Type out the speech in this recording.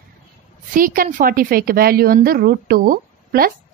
Secant 45க்கு value வந்து √2 plus.